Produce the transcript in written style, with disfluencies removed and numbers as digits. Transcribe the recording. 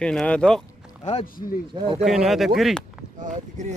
كاين هذا. هاد الجليج هذا. وكاين هذا gris. هاد gris.